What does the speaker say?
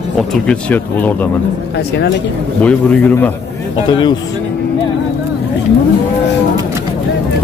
Ochiq ketishyapti bozorda mana. Qaysi kanal aka? Bo'yi 120. Otabek Uz.